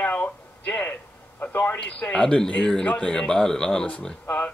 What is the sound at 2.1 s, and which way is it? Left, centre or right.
A man's voice, centre.